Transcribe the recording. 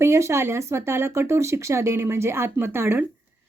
आल्यास स्वतःला कठोर शिक्षा देणे म्हणजे आत्मताडण.